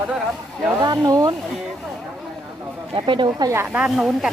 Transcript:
เดี๋ยวด้านนู้น เดี๋ยวไปดูขยะด้านนู้นกัน